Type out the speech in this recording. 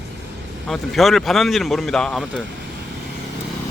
아무튼 별을 받았는지는 모릅니다. 아무튼.